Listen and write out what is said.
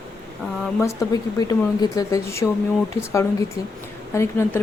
मस्तपैकी पीठ मळून घेतलं, त्याची शेव मी मोठीच काढून घेतली आणि नंतर.